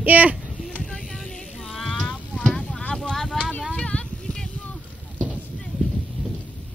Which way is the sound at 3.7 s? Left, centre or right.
Left.